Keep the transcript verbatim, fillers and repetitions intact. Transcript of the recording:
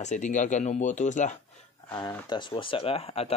Saya tinggalkan nombor terus lah atas WhatsApp lah, atas.